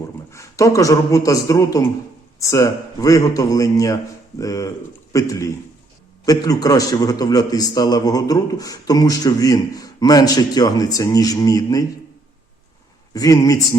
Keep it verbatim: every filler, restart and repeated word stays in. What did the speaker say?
Також робота з дротом — це виготовлення е, петлі. Петлю краще виготовляти із сталевого дроту, тому що він менше тягнеться, ніж мідний, він міцніший.